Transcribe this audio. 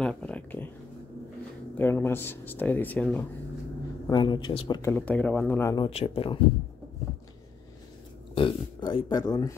Para que. Pero nomás estoy diciendo buenas noches porque lo estoy grabando en la noche, pero. Ay, perdón.